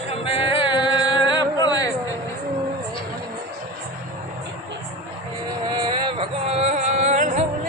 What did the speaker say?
ભગવાન.